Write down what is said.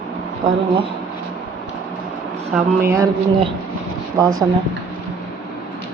பாருங்கள், செம்மையாக இருக்குங்க வாசனை.